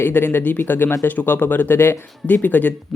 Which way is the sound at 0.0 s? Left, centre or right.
Left.